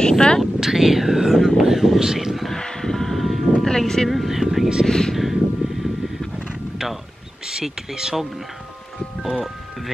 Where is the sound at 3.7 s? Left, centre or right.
Centre.